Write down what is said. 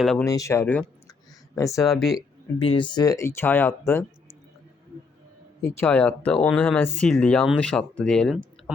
Bu ne işe yarıyor? Mesela birisi hikaye attı. Hikaye attı. Onu hemen sildi. Yanlış attı diyelim.